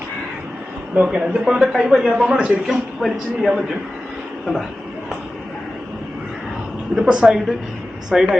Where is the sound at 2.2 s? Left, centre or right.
Centre.